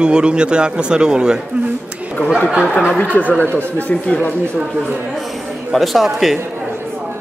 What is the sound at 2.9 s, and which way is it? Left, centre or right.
Speech, left.